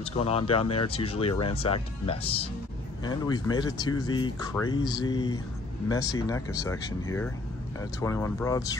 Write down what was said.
What's going on down there? It's usually a ransacked mess. And we've made it to the crazy, messy NECA section here at 21 Broad Street.